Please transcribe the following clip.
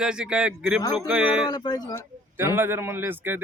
अशी काय गरीब लोक आहे, त्यांना जर म्हणलेस काय.